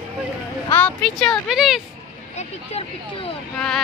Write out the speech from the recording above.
Oh, picture, bilis! Eh, picture, picture. Ah.